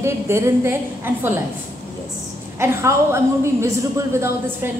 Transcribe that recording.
There and there and for life. Yes. And how I'm going to be miserable without this friend.